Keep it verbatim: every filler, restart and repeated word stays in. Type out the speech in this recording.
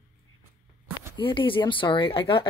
Yeah, Daisy, I'm sorry. I got...